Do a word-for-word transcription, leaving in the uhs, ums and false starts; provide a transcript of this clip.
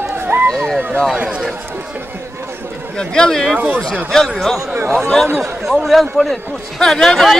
E, draga djeca. Ja djeluje infuzija, djeluje, a? Mogu jednu, mogu jednu ponijeti kući. Ne, ne.